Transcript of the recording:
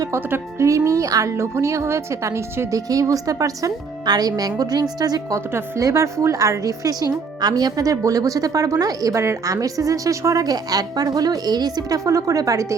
কতটা ক্রিমি আর লোভনীয় হয়েছে তা নিশ্চয়ই দেখেই বুঝতে পারছেন। আর এই ম্যাঙ্গো ড্রিঙ্কসটা যে কতটা ফ্লেভারফুল আর রিফ্রেশিং আমি আপনাদের বলে বোঝাতে পারবো না। এবারের আমের সিজন শেষ হওয়ার আগে একবার হলেও এই রেসিপিটা ফলো করে বাড়িতে।